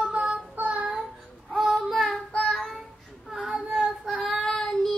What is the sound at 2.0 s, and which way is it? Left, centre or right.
Child singing, centre.